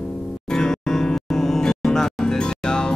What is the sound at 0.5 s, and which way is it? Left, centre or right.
Music, centre.